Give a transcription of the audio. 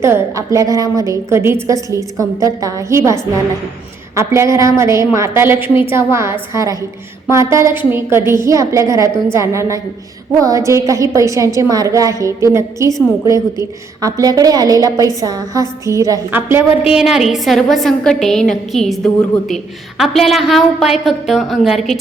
तर आपल्या घरामध्ये कधीच कसलीच कमतरता ही भासणार नाही. आपल्या घरामध्ये माता लक्ष्मीचा वास हा राहील. माता लक्ष्मी कधीही आपल्या घरातून जाणार नाही व जे काही पैशांचे मार्ग आहे ते नक्कीच मोकळे होतील. आपल्याकडे आलेला पैसा हा स्थिर राहील. आपल्यावरती येणारी सर्व संकटे नक्कीच दूर होतील. आपल्याला हा उपाय फक्त अंगारकी.